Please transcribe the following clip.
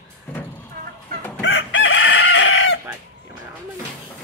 What? You want almond?